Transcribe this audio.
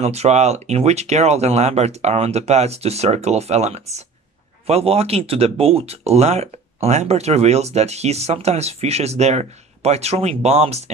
Trial, in which Geralt and Lambert are on the path to Circle of Elements. While walking to the boat, Lambert reveals that he sometimes fishes there by throwing bombs.